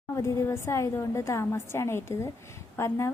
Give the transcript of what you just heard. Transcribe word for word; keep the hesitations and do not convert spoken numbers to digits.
അവധി ദിവസം ആയതുകൊണ്ട് താമസിച്ചാണ് ഏറ്റത്. വന്ന.